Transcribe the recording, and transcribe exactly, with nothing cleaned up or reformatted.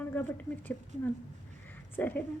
కాబట్టి మీకు చెప్తున్నాను, సరేనా?